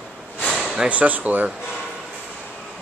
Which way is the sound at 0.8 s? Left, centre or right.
Right.